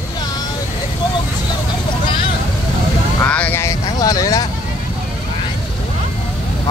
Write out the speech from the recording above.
À, ngày càng thắng lên rồi đó.